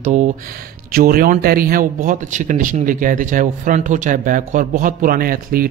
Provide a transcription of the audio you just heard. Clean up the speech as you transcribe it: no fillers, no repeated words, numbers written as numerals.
तो जो रियॉन टेरी हैं वो बहुत अच्छी कंडीशनिंग लेके आए थे, चाहे वो फ्रंट हो चाहे बैक हो, और बहुत पुराने एथलीट।